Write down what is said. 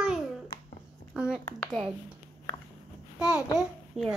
I'm dead. Dead? Yeah.